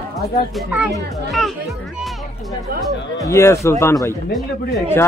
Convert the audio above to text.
ये है सुल्तान भाई।